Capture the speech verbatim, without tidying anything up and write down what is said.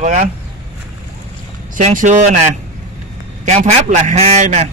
Bà con. Sen xưa nè, cam Pháp là hai nè.